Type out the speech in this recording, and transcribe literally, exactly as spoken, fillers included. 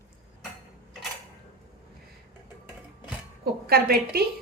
Cooker పెట్టి.